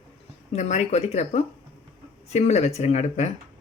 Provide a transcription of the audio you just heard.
இந்த மாதிரி கொதிக்கிறப்போ சிம்மில் வச்சுருங்க அடுப்பை.